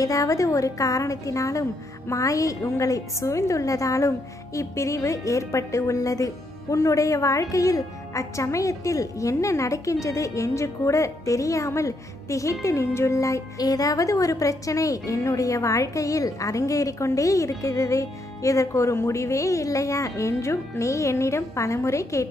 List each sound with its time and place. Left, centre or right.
0.0 s a woman's voice: left